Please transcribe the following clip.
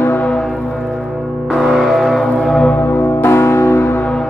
(no speech)